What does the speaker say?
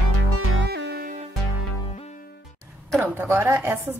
Pronto, agora essas